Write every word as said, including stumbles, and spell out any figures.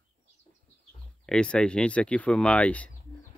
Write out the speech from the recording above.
É isso aí, gente. Isso aqui foi mais.